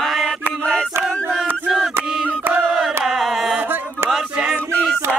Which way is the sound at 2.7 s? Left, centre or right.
Centre.